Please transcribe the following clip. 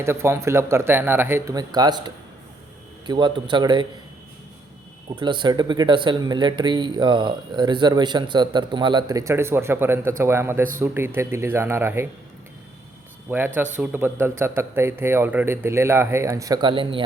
इथे form fill up करता येणार आहे. तुम्ही कास्ट किंवा तुमच्याकडे कुठलं सर्टिफिकेट असेल मिलिटरी रिझर्वेशनचं, तर तुम्हाला 43 वर्षापर्यंतचं वयामध्ये सूट इथे दिली जाणार आहे. वयाच्या सूटबद्दलचा तक्ता इथे ऑलरेडी दिलेला आहे. अंशकालीन.